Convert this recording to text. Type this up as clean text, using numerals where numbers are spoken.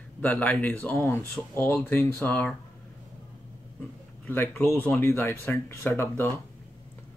The light is on, so all things are like close only. I set up the